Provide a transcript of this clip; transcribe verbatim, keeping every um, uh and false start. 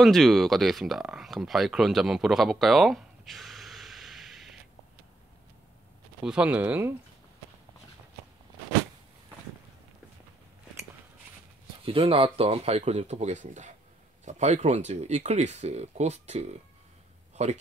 바이클론즈가 되겠습니다. 그럼 바이클론즈 한번 보러 가볼까요? 우선은 기존에 나왔던 바이클론즈부터 보겠습니다. 자, 바이클론즈, 이클립스, 고스트, 허리.